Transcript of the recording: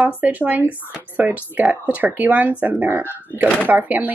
Sausage links, so I just get the turkey ones and they're good with our family.